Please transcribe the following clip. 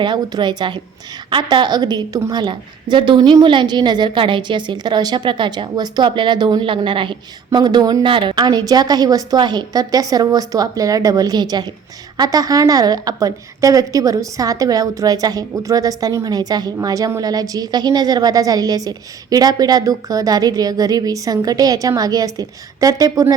वेळा उतरवायचा आहे. आता अगदी तुम्हाला जर दोन्ही मुलांची नजर काढायची असेल तर अशा प्रकारच्या वस्तू आपल्याला दोन लागणार आहे. मग दोन नारळ आणि ज्या काही वस्तू आहे तर त्या सर्व वस्तू आपल्याला डबल घ्यायच्या आहे. आता हा नारळ आपण त्या व्यक्तीवरून 7 वेळा उतरवायचा आहे. उतरवत असताना म्हणायचं आहे, माझ्या मुलाला जी काही नजरबाधा झालेली असेल, इडापिडा, दुःख, दारिद्र्य, गरिबी, संकटे याच्या मागे असतील तर ते पूर्ण.